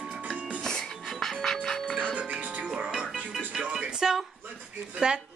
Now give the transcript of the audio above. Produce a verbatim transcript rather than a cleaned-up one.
Now that these two are our cutest dog and So, that.